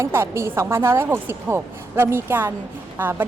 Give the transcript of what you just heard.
ตั้งแต่ปี 2566 เรามีการ